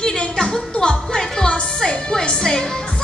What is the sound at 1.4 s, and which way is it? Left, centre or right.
Speech, left.